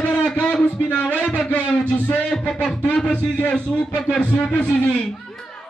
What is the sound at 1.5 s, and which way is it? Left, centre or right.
A man's voice, left.